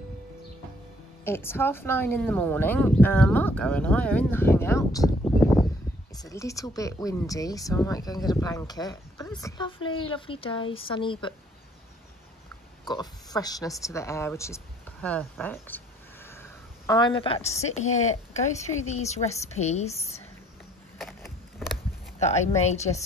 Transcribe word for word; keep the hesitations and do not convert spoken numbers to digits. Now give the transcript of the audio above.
It's half nine in the morning and Margot and I are in the hangout. It's a little bit windy, so I might go and get a blanket. But it's lovely, lovely day, sunny, but got a freshness to the air, which is perfect. I'm about to sit here, go through these recipes that I made yesterday.